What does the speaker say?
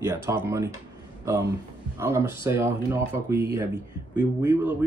Yeah, talk money. I don't got much to say, y'all. You know, I fuck with Heavy. We